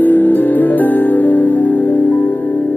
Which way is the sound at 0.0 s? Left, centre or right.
Left.